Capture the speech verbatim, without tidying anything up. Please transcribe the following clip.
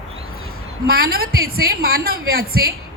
मानवतेचे, मानव्याचे.